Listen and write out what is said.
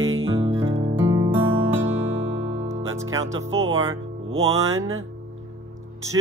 Let's count to four. 1, 2.